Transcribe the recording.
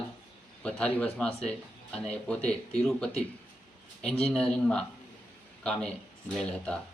પથારીવશમાં છે અને એ પોતે તિરુપતિ એન્જિનિયરિંગમાં કામે ગયેલ હતા.